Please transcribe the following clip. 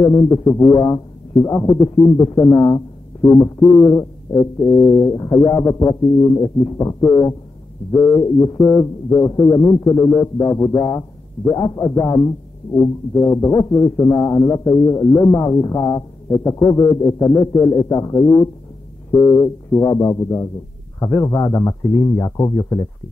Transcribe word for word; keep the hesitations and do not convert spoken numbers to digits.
ימים בשבוע, שבעה חודשים בשנה, כשהוא מפקיר את חייו הפרטיים, את משפחתו, ויושב ועושה ימים כלילות בעבודה, ואף אדם, ובראש ובראשונה הנהלת העיר, לא מעריכה את הכובד, את הנטל, את האחריות שקשורה בעבודה הזאת. חבר ועד המצילים יעקב יוסלבסקי.